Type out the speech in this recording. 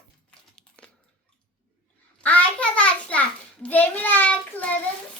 Arkadaşlar, demir ayakların.